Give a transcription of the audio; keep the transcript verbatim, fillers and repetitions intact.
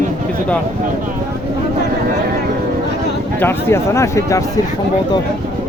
কিছুটা জার্সি আছে না, সেই জার্সির সম্ভবত।